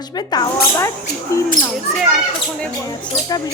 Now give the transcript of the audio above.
আসবে, তাও আবার 3 নম্বর। এতক্ষণে এতটা।